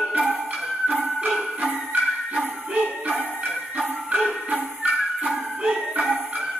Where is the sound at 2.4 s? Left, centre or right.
Right.